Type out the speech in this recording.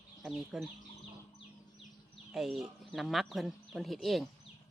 อันนี้เพิ่น ไอ้น้ำหมักเพิ่น เพิ่นเฮ็ดเอง